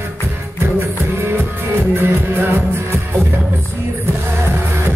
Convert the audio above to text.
No fear of giving up. I wanna see you fly.